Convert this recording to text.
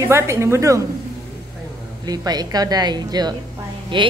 Bati ni Mudong. Lipay ikaw, day, Jo. Lipay.